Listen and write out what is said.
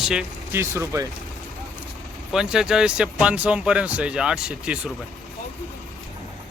830 रुपये. 45 ते 55पर्यंत साईज, 830 रुपये.